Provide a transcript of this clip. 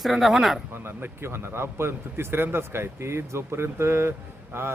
तिसऱ्यांदा होणार. होणार, नक्की होणार. आपण तिसऱ्यांदाच काय, ती जोपर्यंत.